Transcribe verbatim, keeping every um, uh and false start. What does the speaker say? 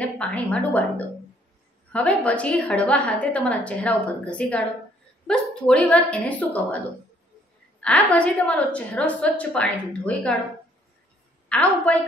પાણીમાં ડુબાડી દો. હવે પછી હળવા હાથે તમારા ચહેરા ઉપર ઘસી કાઢો. બસ થોડી વાર એને સુકવવા દો. આ પછી તમારો ચહેરો સ્વચ્છ પાણીથી ધોઈ કાઢો. આ ઉપાય.